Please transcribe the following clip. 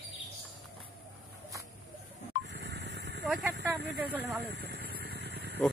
ওই ক্ষেতটা ভিডিও করলে ভালো হতো।